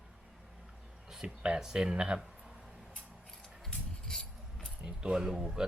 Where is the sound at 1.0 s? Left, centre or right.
Centre.